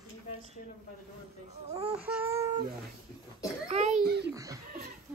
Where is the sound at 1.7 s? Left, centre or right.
Centre.